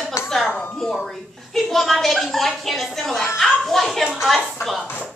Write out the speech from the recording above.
For Sarah Maury. He bought my baby one can of Similac. I bought him Uspa.